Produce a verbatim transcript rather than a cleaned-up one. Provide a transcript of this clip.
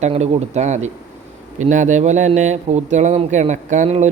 അങ്ങോട്ട് കൊടുത്താൽ മതി. പിന്നെ അതേപോലെ തന്നെ പോത്തുകളെ നമുക്ക് ഇണക്കാനുള്ളൊരു.